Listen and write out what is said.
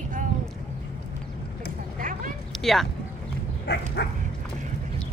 Oh, which one? That one? Yeah.